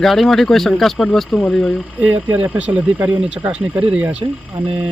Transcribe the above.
ગાડીમાંથી કોઈ શંકાસ્પદ વસ્તુ મળી હોય? એ અત્યારે એફએસએલ અધિકારીઓની ચકાસણી કરી રહ્યા છે અને.